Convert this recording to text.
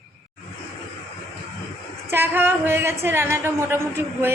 চা খাওয়া হয়ে গেছে, রান্নাটা মোটামুটি হয়ে।